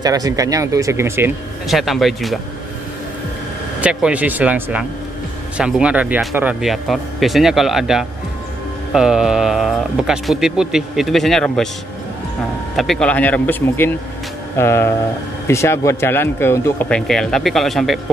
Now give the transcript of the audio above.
Cara singkatnya untuk segi mesin, saya tambahin juga. Cek posisi selang-selang, sambungan radiator. Biasanya kalau ada bekas putih-putih itu biasanya rembes. Nah, tapi kalau hanya rembes mungkin bisa buat jalan untuk ke bengkel. Tapi kalau sampai